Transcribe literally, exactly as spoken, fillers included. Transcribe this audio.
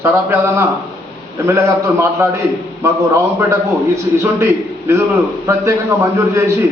సరాప్ Yadanna MLA గారితో మాట్లాడి మాకు రామాయంపేటకు ఇసుంటి నిధులు ప్రత్యేకంగా మంజూరు చేసి.